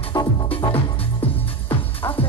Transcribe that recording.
I